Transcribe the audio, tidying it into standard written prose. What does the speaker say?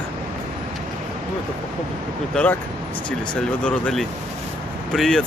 Ну, это, походу, какой-то рак в стиле Сальвадора Дали. Привет.